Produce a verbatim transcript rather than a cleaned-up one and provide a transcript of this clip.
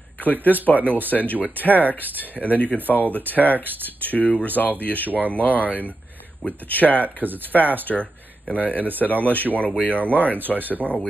Click this button, it will send you a text, and then you can follow the text to resolve the issue online with the chat because it's faster. And I, and it said, unless you want to wait online. So I said, well, I'll wait.